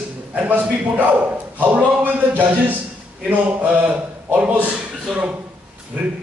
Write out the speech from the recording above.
And must be put out. How long will the judges, almost sort of